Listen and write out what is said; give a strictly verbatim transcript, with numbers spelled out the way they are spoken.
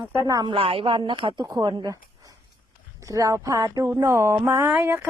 กระหน่ำหลายวันนะคะ ทุกคน เราพาดูหน่อไม้นะคะ